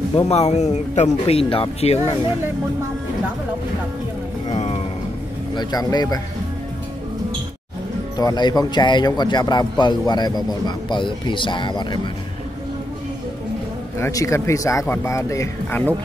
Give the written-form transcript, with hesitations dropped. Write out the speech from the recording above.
មើលម៉ោងទៅ2:10ជាងហ្នឹង លេបមុនម៉ោង2:10ឥឡូវ2:10ជាងហើយ អូឥឡូវចង់លេបហ៎តនអីផងចែខ្ញុំគាត់ចាប់ដើមពៅបាត់ហើយបងប្អូនបាទពៅភីសាបាត់ហើយបាទអា chicken pizza គាត់បានទេអានោះ។